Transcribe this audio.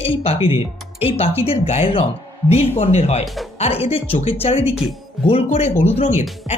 এই পাখিদের গায়ের রং নীল বর্ণের হয় আর এদের চোখের চারিদিকে গোল করে হলুদ রঙের।